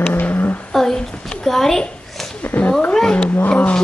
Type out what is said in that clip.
Oh, you got it? All right.